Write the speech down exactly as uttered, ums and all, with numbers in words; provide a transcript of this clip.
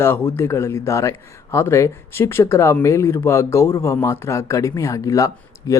ಹುದ್ದೆಗಳಲ್ಲಿದ್ದಾರೆ. ಆದರೆ ಶಿಕ್ಷಕರ ಮೇಲಿರುವ ಗೌರವ ಮಾತ್ರ ಕಡಿಮೆಯಾಗಿಲ್ಲ.